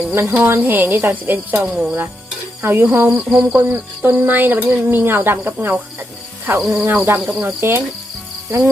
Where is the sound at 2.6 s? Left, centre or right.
Right.